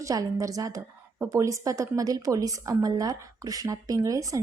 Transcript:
जालिंदर जाधव व police पथकमधील police अंमलदार Krishnat Pingale.